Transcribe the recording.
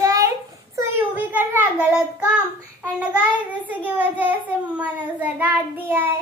Guys so UV कर रहा है गलत काम एंड गाइस इसी की वजह से मम्मा ने उसे डांट दिया है।